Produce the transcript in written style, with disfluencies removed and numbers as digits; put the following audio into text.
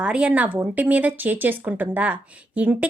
భార్య నా ఒంటి మీద చేసుకుంటుందా? ఇంటికి.